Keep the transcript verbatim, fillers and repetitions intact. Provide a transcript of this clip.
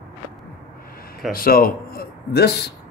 Okay. So this.